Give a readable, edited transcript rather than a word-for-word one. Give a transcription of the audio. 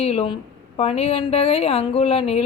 12.5 அங்குல.